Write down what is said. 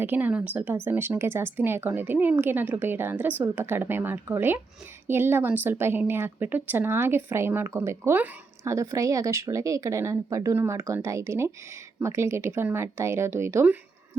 ಹಾಗೆ ನಾನು ಒಂದು ಸ್ವಲ್ಪ ಹಸಿಮೆಣ್ಸಿನ್ಕಾಯಿ ಜಾಸ್ತಿನೇ ಹಾಕ್ಕೊಂಡಿದ್ದೀನಿ. ನಿಮಗೇನಾದರೂ ಬೇಡ ಅಂದರೆ ಸ್ವಲ್ಪ ಕಡಿಮೆ ಮಾಡ್ಕೊಳ್ಳಿ. ಎಲ್ಲ ಒಂದು ಸ್ವಲ್ಪ ಎಣ್ಣೆ ಹಾಕ್ಬಿಟ್ಟು ಚೆನ್ನಾಗಿ ಫ್ರೈ ಮಾಡ್ಕೊಬೇಕು. ಅದು ಫ್ರೈ ಆಗೋಷ್ಟ್ರೊಳಗೆ ಈ ಕಡೆ ನಾನು ಪಡ್ಡುನೂ ಮಾಡ್ಕೊತಾ ಇದ್ದೀನಿ. ಮಕ್ಕಳಿಗೆ ಟಿಫನ್ ಮಾಡ್ತಾ ಇರೋದು ಇದು.